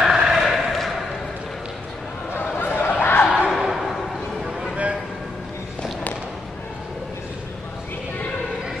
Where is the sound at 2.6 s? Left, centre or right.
Left.